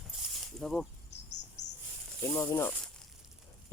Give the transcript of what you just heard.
นี่ครับผม เห็นบ่พี่น้อง